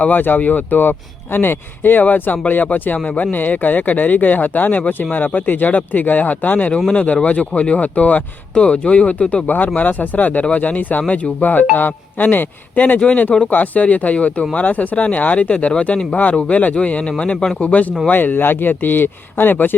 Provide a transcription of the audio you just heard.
અવાજ આવ્યો હતો અને એ અવાજ સાંભળ્યા પછી અમે બંને એકાએક ડરી ગયા હતા અને પછી મારા પતિ ઝડપથી ગયા હતા અને રૂમનો દરવાજો ખોલ્યો હતો તો જોયું હતું તો બહાર મારા સસરા દરવાજાની સામે જ ઊભા હતા અને તેને જોઈને થોડુંક આશ્ચર્ય થયું હતું. મારા સસરાને આ રીતે દરવાજાની બહાર ઊભેલા જોઈ અને મને પણ ખૂબ જ નવાઈ લાગી હતી અને પછી.